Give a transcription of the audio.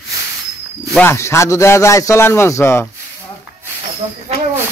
বাহ, সাধু দেওয়া যায় চলান মাংস।